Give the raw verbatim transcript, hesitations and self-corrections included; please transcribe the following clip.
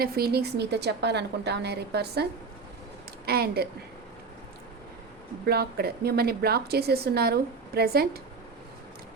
Feelings మీతో చెప్పాలనుకుంటా ఉన్నారు ఈ person. And blocked, మిమ్మల్ని బ్లాక్ చేసేస్తున్నారు ప్రజెంట్.